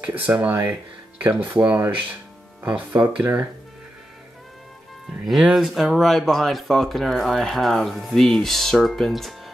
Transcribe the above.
Semi-camouflaged Falconer. There he is. And right behind Falconer, I have the Serpent.